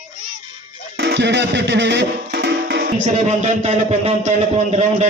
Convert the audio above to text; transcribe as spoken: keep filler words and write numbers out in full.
ಕ್ರೀಡಾಪಟುಗಳು ಸರಿ ಒಂದೊಂದು ತಾಲೂಕು ಒಂದೊಂದು ತಾಲೂಕು ಒಂದು ರೌಂಡ್.